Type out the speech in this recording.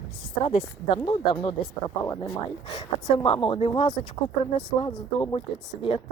Сестра десь давно-давно десь пропала, немає. А це мама вони вазочку принесла з дому, тьоть Света.